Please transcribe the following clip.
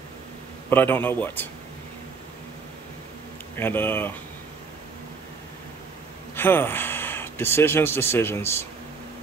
But I don't know what. And, decisions, decisions.